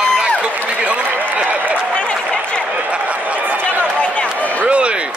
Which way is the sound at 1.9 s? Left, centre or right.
Left.